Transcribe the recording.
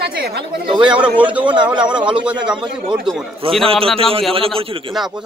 তবেই আমরা ভোট দেবো, না হলে আমরা ভালুকবাসা গ্রামবাসী ভোট দেবো না। কি নাম আপনার? নাম কি? যোগাযোগ করেছিল কেউ? না।